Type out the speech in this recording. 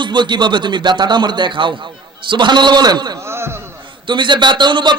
বুঝবো কিভাবে? তুমি ব্যথাটা আমার দেখাও। সুবহানাল্লাহ বলেন। তুমি যে ব্যথা অনুভব।